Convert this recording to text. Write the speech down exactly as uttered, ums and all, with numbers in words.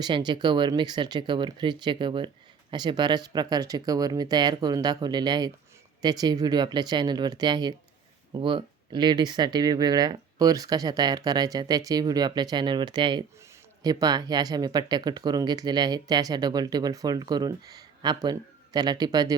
उशांचे cover, मिक्सरचे cover, फ्रीजचे cover असे बऱ्याच प्रकारचे कवर मी तयार करून दाखवलेले आहेत. त्याचे व्हिडिओ आपल्या चॅनलवरती आहेत व लेडीजसाठी वेगवेगळ्या पर्स कशा तयार करायच्या त्याचे व्हिडिओ आपल्या चॅनलवरती आहेत. हे पहा, ह्या अशा मी पट्ट्या कट करून घेतलेल्या आहेत. त्या अशा double table fold करून आपण त्याला टिपा देऊ.